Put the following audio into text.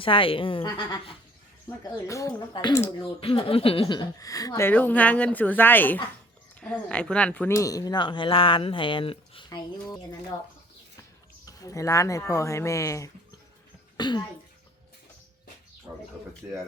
ใช้ มันก็เอิ้นลุงนำกันลูด ได้ลุงหาเงินสู่ใช้ ให้ผู้นั้นผู้นี้พี่น้อง ให้หลาน ให้อัน ให้อยู่อันนั้นดอก ให้หลาน ให้พ่อ ให้แม่ ใช่ เอาไปเสีย